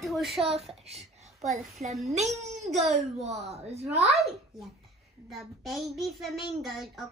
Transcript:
Was shellfish, but the flamingo was, right? Yep. The baby flamingos are